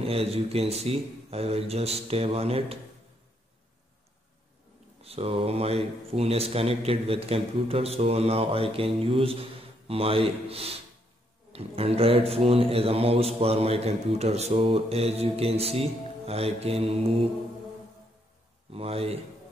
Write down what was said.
As you can see, I will just tap on it. So my phone is connected with computer. So now I can use my Android phone as a mouse for my computer. So as you can see, I can move my